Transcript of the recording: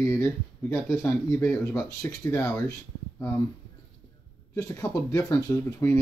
We got this on eBay. It was about $60. Just a couple differences between